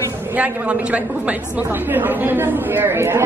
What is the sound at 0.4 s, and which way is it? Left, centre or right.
A woman's voice, centre.